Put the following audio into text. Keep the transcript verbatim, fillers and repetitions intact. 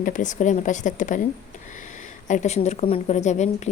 Press করে আমার পাশে থাকতে পারেন। আর একটা সুন্দর কমেন্ট করে যাবেন।